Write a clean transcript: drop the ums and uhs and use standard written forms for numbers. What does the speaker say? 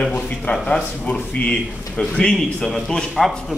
Vor fi tratați, vor fi clinic sănătoși, apți pentru